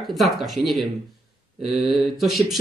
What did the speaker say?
Zatka się, nie wiem, coś się